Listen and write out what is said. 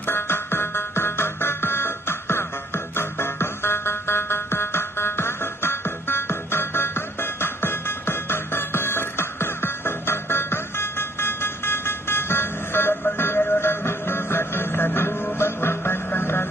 Satu.